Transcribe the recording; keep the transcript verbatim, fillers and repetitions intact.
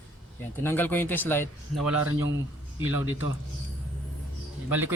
Yan, tinanggal ko yung test light, nawala rin yung ilaw dito. Ibalik ko.